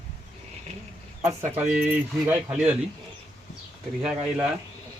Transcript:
आज सकाळी ही गाय खाली झाली, तर ह्या गाईला.